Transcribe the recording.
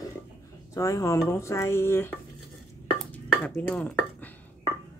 ซอยหอมลงใส่ค่ะพี่น้อง